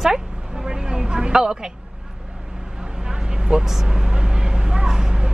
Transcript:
Sorry? Oh, okay. Whoops.